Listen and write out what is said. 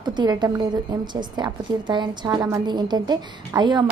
అప్పు తీరటం లేదు, ఏం చేస్తే అప్పు తీరుతాయని చాలామంది ఏంటంటే అయ్యో.